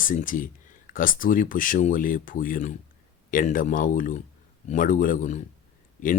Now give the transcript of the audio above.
వికసించి కస్తూరి పుష్పం వలె పూయును. ఎండమావులు మడుగులగును.